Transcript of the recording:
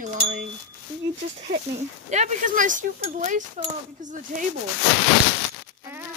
Lying. You just hit me. Yeah, because my stupid lace fell out because of the table.